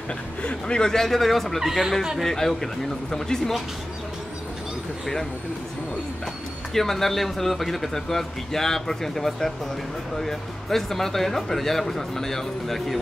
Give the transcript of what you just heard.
Amigos, ya el día de hoy vamos a platicarles de algo que también nos gusta muchísimo. Espera, no te les decimos. Quiero mandarle un saludo a Paquito Quetzalcóatl, que ya próximamente va a estar, todavía no, todavía esta semana todavía no, pero ya la próxima semana ya vamos a tener aquí.